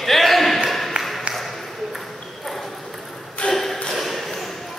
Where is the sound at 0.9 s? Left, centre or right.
Right.